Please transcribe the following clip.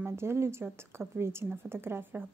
Модель идет, как видите на фотографиях.